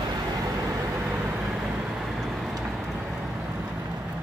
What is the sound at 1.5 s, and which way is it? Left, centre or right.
Vehicle, centre.